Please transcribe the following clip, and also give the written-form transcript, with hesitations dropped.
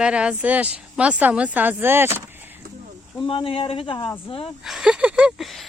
Hazır. Masamız hazır. Bunların herifi de hazır.